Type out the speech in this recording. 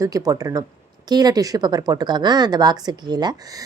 தூக்கி போட்டுறணும். கீழே டிஷ்யூ பேப்பர் போட்டுக்கோங்க அந்த பாக்ஸுக்கு கீழே.